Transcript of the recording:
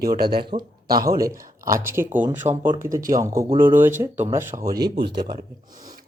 ভিডিওটা দেখো, তাহলে আজকে কোণ সম্পর্কিত যে অঙ্কগুলো রয়েছে তোমরা সহজেই বুঝতে পারবে।